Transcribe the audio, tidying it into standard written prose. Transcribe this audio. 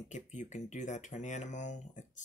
If you can do that to an animal, it's